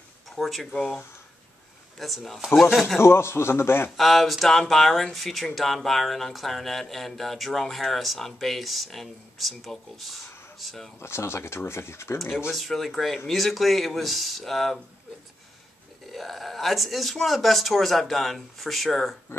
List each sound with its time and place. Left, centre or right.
0.4 s speech: centre
2.0 s speech: centre
3.0 s speech: left
3.9 s speech: centre
11.0 s speech: left
12.4 s speech: centre
16.1 s speech: centre